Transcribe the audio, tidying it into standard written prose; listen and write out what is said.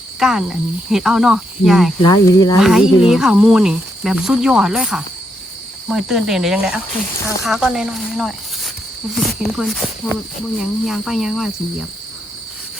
การอันเฮ็ดเอาเนาะยาย หลายอีหลีหลาย หลายอีหลีค่ะหมู่นี่ แบบสุดยอดเลยค่ะ บ่ให้ตื่นเต้นได้จั่งใด เอ้า นี่ ทางขาก่อนหน่อยๆ หน่อยๆ เห็นเพิ่น บ่หยัง ย่างไปย่างมาสิเหยียบ